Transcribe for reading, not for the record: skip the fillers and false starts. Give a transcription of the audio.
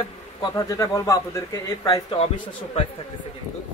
কথা যেটা বলবো আপুদেরকে, এই প্রাইসটা অবিশ্বাস্য প্রাইস থাকতেছে কিন্তু।